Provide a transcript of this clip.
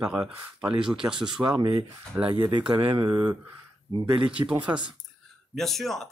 par les Jokers ce soir, mais là, il y avait quand même une belle équipe en face. Bien sûr.